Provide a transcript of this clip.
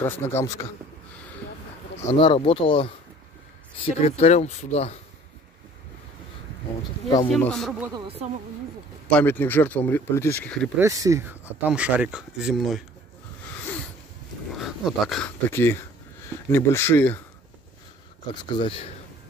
Краснокамска. Она работала секретарем суда. Вот. Там у нас там работала с самого низа. Памятник жертвам политических репрессий, а там шарик земной. Вот так, такие небольшие, как сказать,